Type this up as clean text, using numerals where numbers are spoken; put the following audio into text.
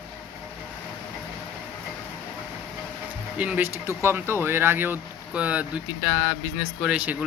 Invest একটু কম তো, এর আগেও 2-3টা বিজনেস করে সেগুলো।